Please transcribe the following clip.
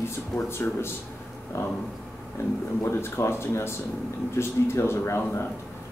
Support service, and what it's costing us, and just details around that.